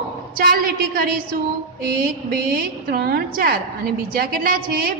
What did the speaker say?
ચાર લીટી કરીશું. 1, 2, 3, 4. અને બીજા કેટલા છે?